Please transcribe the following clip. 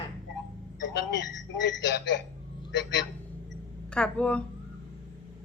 แต่มันมีแปดเนี่ย เลขเด่น ค่ะปู่